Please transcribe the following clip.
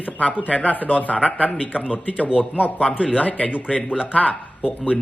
สภาผู้แทนราษฎรสหรัฐนั้นมีกำหนดที่จะโหวตมอบความช่วยเหลือให้แก่ยูเครนมูลค่า